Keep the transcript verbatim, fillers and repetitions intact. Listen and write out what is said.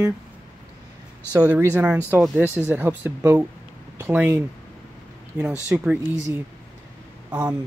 So the reason I installed this is it helps the boat plane, you know, super easy. Um,